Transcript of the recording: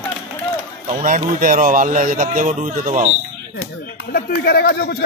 तो उन्हें do it है रो वाले ये कर देखो do it तो बाओ। मतलब तू ही करेगा जो कुछ।